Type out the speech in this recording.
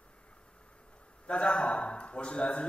大家好，我是来自。